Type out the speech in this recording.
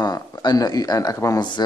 ان u n أكبر من ال zéro.